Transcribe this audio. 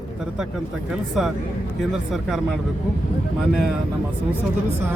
ತರತಕ್ಕಂಥ ಕೆಲಸ ಕೇಂದ್ರ ಸರ್ಕಾರ ಮಾಡಬೇಕು. ಮಾನ್ಯ ನಮ್ಮ ಸಂಸದರು ಸಹ.